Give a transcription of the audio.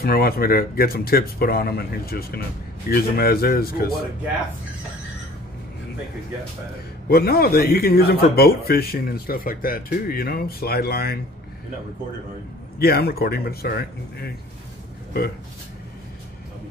Customer wants me to get some tips put on them, and he's just gonna use them as is. Cause what a gaff! Make a gaff out of it. Well, no, that you can use them for boat fishing and stuff like that too. You know, slide line. You're not recording, are you? Yeah, I'm recording, but it's all right. But.